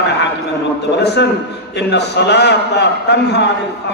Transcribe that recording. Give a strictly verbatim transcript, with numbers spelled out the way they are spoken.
হাকিমের মধ্যে বলেছেন, ইন্না সালাতা তানহা আনিল।